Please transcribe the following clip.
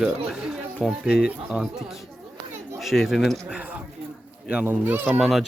Pompei antik şehrinin yanılmıyorsam ana